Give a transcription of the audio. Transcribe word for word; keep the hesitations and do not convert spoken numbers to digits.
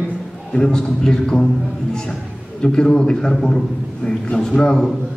Debemos cumplir con inicial. Yo quiero dejar por eh, clausurado.